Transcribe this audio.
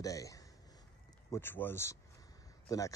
Day, which was the next.